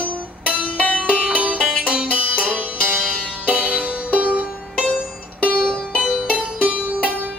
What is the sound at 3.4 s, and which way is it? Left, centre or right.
Music, right.